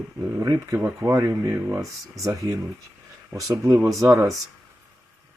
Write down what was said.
Рибки в акваріумі у вас загинуть. Особливо зараз.